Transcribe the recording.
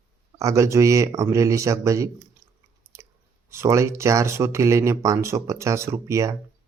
આગળ જોઈએ અમરેલી શાકભાજી. સોળી 400થી લઈને 550 રૂપિયા.